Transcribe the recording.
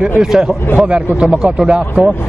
Összehaverkodtam a katonákkal.